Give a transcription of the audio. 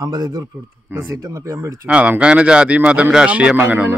50 ഉറുപ്പ്യ കൊടുത്തു. റെസീറ്റ് എന്നപ്പോ ഞാൻ മേടിച്ചു. നമുക്കങ്ങനെ ജാതി മതം രാഷ്ട്രീയം അങ്ങനെ.